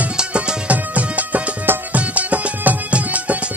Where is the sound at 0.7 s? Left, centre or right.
Right.